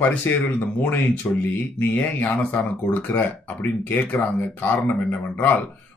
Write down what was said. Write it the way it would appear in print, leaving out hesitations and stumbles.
பரிசேயர்கள் இந்த மூணையும் சொல்லி நீ ஏன் ஞானஸ்தானம் கொடுக்கிற அப்படின்னு கேட்கிறாங்க. காரணம் என்னவென்றால்,